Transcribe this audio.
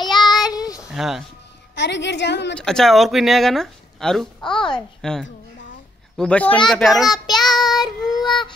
यार। हाँ। अरे गिर जाओ मत। अच्छा, और कोई नया गाना आरू? और हाँ, वो बचपन का प्यार। थोड़ा प्यार हुआ।